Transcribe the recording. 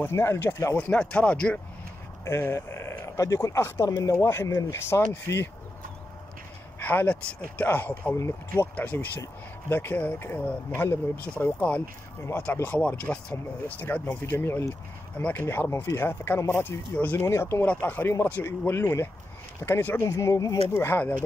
أثناء الجفلة أو أثناء التراجع قد يكون أخطر من نواحي من الحصان في حالة التأهب أو إنك متوقع يسوي الشيء. ذاك المهلب بن أبي سفرة يقال وأتعب الخوارج غثهم، استقعد لهم في جميع الأماكن اللي حاربهم فيها، فكانوا مرات يعزلونه يحطون ولاة آخرين ومرات يولونه، فكان يتعبهم في الموضوع هذا.